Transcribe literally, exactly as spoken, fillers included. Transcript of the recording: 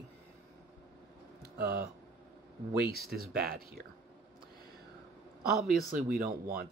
Uh, waste is bad here. Obviously, we don't want